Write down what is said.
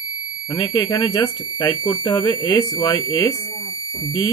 আমাকে এখানে just type করতে হবে SYSDEC।